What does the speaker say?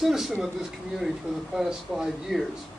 Citizen of this community for the past 5 years.